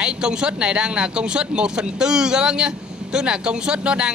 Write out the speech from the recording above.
Công suất này đang là công suất 1/4 các bác nhé. Tức là công suất nó đang